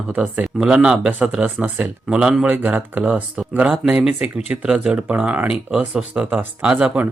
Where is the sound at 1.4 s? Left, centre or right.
Right.